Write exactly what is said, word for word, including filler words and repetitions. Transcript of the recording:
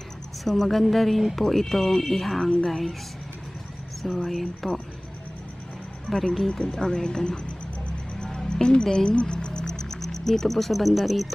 So, maganda rin po itong ihang, guys. So, ayan po. Variegated oregano. And then, dito po sa banda rito,